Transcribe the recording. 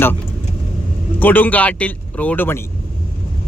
കൊടുങ്കാട്ടിൽ road പണി.